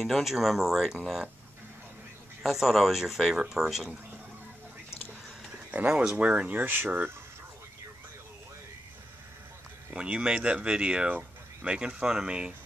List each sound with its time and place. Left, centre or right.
0.0 s a man's voice: centre
2.4 s a man's voice: centre
5.7 s speech: right
6.6 s speech: right
9.9 s speech: right